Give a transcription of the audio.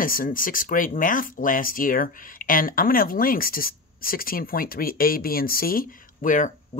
This in sixth grade math last year, and I'm going to have links to 16.3 A, B, and C, where